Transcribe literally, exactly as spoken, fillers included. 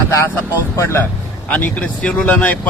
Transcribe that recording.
आता असा पाऊस पडला आणि इकडे सेलूला नाही.